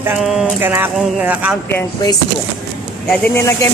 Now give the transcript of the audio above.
Itang kanakung account keng Facebook. Kaya dini na keng